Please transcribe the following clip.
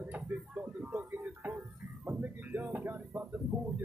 Dick start to soak in your throat. My nigga Young got him about to pull your.